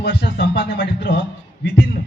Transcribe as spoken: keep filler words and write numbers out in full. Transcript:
ವರ್ಷ ಸಂಪಾದನೆ ಮಾಡಿದ್ರು ವಿತಿನ್.